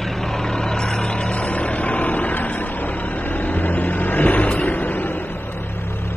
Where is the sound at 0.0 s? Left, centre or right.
Centre.